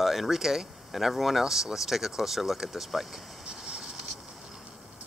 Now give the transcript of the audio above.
Enrique and everyone else, let's take a closer look at this bike.